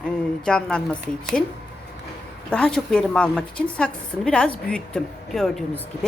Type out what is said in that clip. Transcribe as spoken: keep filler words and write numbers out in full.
canlanması için, daha çok verim almak için saksısını biraz büyüttüm. Gördüğünüz gibi.